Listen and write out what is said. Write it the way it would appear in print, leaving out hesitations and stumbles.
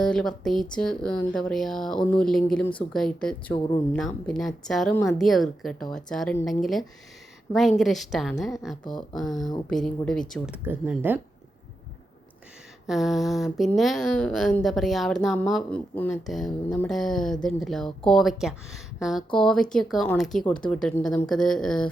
പ്രത്യേകിച്ച് എന്താ പറയുക, ഒന്നുമില്ലെങ്കിലും സുഖമായിട്ട് ചോറുണ്ണാം. പിന്നെ അച്ചാർ മതി അവർക്ക് കേട്ടോ. അച്ചാറുണ്ടെങ്കിൽ ഭയങ്കര ഇഷ്ടമാണ്. അപ്പോൾ ഉപ്പേരിയും കൂടി വെച്ച് കൊടുക്കുന്നുണ്ട്. പിന്നെ എന്താ പറയുക, അവിടുന്ന് അമ്മ മറ്റേ നമ്മുടെ ഇതുണ്ടല്ലോ കോവയ്ക്കൊക്കെ ഉണക്കി കൊടുത്ത് വിട്ടിട്ടുണ്ട്. നമുക്കത്.